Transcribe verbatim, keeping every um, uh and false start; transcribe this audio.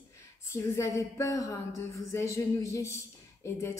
Si vous avez peur de vous agenouiller et d'être